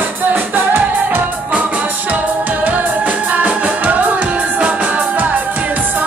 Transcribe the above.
The dirt up on my shoulder and the road is on my back. It's